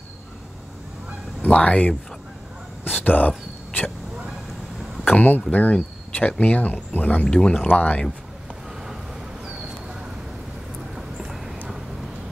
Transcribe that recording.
live stuff. Come over there and check me out when I'm doing it live.